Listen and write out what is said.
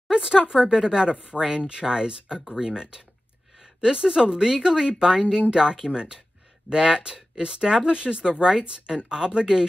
Let's talk for a bit about a franchise agreement. This is a legally binding document that establishes the rights and obligations.